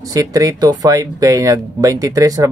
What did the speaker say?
Si 3 to 5 kay nag 23 ra.